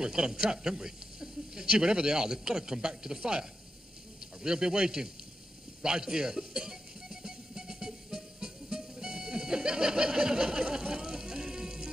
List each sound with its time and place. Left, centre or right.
0.0 s a man's voice: right
5.8 s music: right